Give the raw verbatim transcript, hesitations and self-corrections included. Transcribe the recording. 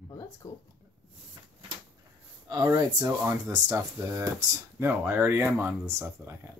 Well, that's cool. All right, so on to the stuff that... No, I already am on to the stuff that I had.